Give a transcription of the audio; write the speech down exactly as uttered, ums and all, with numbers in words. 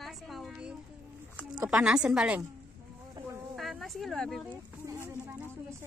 Kepanasan paling. Panas iki lho H P ku.